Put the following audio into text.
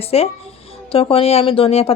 তখনই আমি ধনিয়া পাতা।